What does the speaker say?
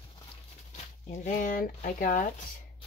And then I got